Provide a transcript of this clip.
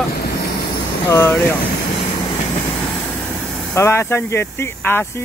26，拜拜，三节 DRC。